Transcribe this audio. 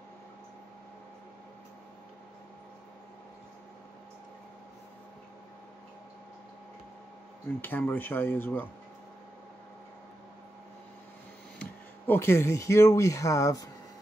And camera shy as well. Okay, here we have